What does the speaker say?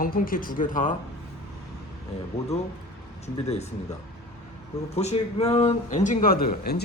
정품키 두 개 다 모두 준비되어 있습니다. 그리고 보시면 엔진 가드.